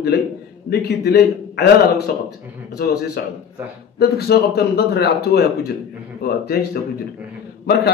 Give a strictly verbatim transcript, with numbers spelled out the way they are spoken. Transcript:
Dilay ninkii dilay Cadaada laga soo qabtay isagoo sii socda. Sax. Dadka soo qabtana dad reer abtiwaha ku jira oo abtiyaashiisa ku jira marka.